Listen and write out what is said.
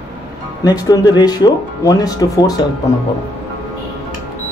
Next வந்து ratio 1:4 select பண்ண போகிறோம்.